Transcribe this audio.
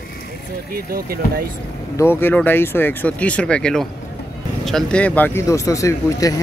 130, 2 kilo 250। 2 kilo 250, 130 रुपये kilo. चलते हैं बाकी दोस्तों से भी पूछते हैं।